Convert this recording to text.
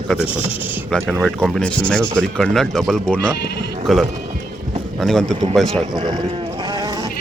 ಸಖತ್ತೈತೆ ನೋಡಿ. Black and white ಕಾಂಬಿನೇಷನ್ನಾಗ ಕರಿ ಕಣ್ಣ, double ಬೋನ colour. ನನಗಂತೂ ತುಂಬ ಇಷ್ಟ ಆಯ್ತು ನೋಡ್ರಿ ಮರಿ.